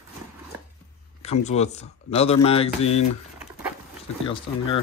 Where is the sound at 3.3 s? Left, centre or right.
Centre.